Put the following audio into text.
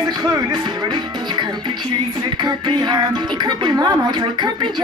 A clue, listen, you ready? It could be cheese, it could be ham, it could be Marmite, or it could be